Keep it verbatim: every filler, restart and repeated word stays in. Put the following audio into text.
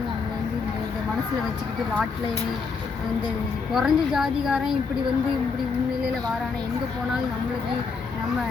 அவங்க வந்து இந்த இதை மனசில் வச்சுக்கிட்டு லாட்டில் இவன் இந்த குறைஞ்ச ஜாதிக்காரன் இப்படி வந்து இப்படி முன்னிலையில் வாரானே, எங்கே போனாலும் நம்மளுக்கு நம்ம.